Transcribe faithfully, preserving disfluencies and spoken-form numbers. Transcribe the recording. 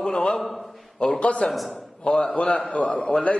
هنا واو أو القسم، هو هنا والليل.